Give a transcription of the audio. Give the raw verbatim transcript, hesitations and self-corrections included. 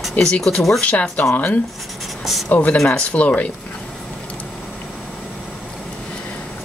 Is equal to work shaft on over the mass flow rate.